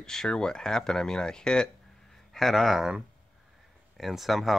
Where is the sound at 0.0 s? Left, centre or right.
Centre.